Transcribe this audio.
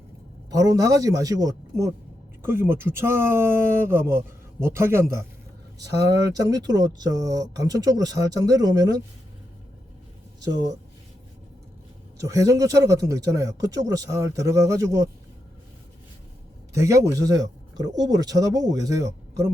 바로 나가지 마시고 뭐 거기 뭐 주차가 뭐 못하게 한다. 살짝 밑으로 저 감천 쪽으로 살짝 내려오면은 저 회전교차로 같은 거 있잖아요. 그쪽으로 살 들어가 가지고 대기하고 있으세요. 그리고 우버를 쳐다보고 계세요. 그러면.